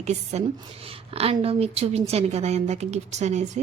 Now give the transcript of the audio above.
ఇస్తాను. అండ్ మీకు చూపించాను కదా ఇందాక గిఫ్ట్స్ అనేసి.